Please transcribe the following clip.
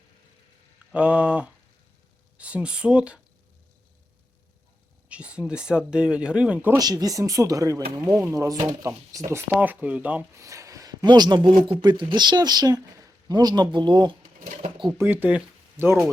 700 чи 79 гривень. Коротше, 800 гривень, умовно, разом там з доставкою. Да. Можна було купити дешевше, можна було купити дорожче.